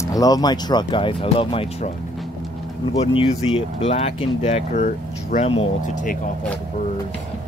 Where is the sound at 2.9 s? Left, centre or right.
Left.